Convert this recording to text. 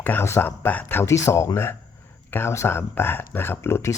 938 แถวที่ 2 นะ 938 นะครับ หลุดที่